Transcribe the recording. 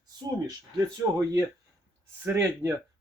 Суміш. Для цього є середня.